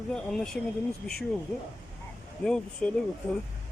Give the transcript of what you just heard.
Burada anlaşamadığımız bir şey oldu. Ne oldu söyle bakalım.